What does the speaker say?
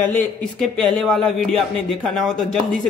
इसके पहले वाला वीडियो आपने देखा ना हो तो जल्दी से।